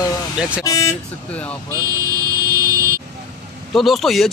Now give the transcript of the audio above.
Back side आप देख सकते हो यहाँ पर। तो दोस्तों ये।